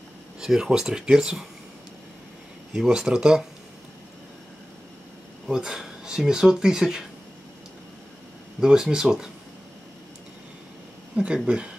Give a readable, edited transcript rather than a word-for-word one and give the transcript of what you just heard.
Сверхострых перцев. Его острота от 700 тысяч до 800. Ну, как бы.